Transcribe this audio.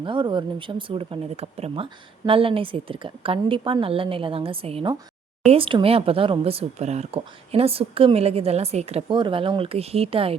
ஒரு நிமிஷம் சூடு பண்ணதுக்கப்புறமா நல்லெண்ணெய் சேர்த்துருக்கேன். கண்டிப்பாக நல்லெண்ணெயில் தாங்க செய்யணும். டேஸ்ட்டுமே அப்போ தான் ரொம்ப சூப்பராக இருக்கும். ஏன்னா சுக்கு மிளகு இதெல்லாம் சேர்க்குறப்போ ஒரு வேளை உங்களுக்கு ஹீட்டாக.